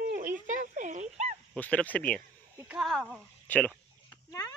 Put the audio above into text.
इस तरफ से है क्या? उस तरफ से भी है। दिखाओ। चलो।